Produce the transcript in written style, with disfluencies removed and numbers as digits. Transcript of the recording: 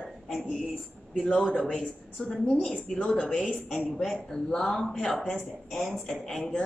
And it is below the waist. So the minute it's below the waist and you wear a long pair of pants that ends at the angle,